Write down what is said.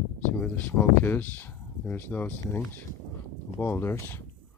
See where the smoke is? There's those things, the boulders.